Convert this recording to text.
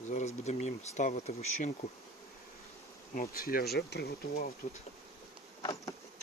Зараз будемо їм ставити вощинку. От я вже приготував тут.